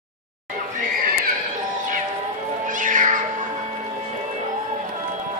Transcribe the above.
(no speech)